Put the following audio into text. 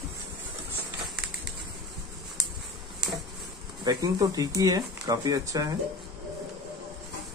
Packing तो ठीक ही है, काफी अच्छा है।